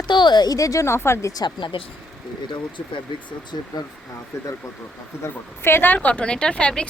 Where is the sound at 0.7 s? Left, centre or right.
Left.